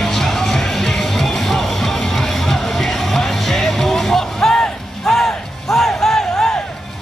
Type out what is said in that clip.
团结突破，嘿，嘿，嘿，嘿，嘿。